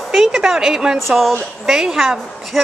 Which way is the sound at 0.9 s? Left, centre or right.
Centre.